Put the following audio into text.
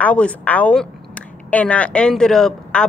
I was out and I ended up, I